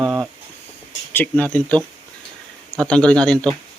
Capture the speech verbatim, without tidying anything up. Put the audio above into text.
Uh, check natin to. Tatanggalin natin to.